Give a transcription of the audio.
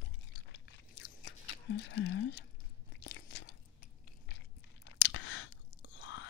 This is